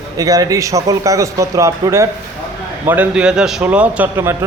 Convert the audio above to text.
এই গাড়িটি সকল কাগজপত্র up to date, model 2016, Chittagong metro.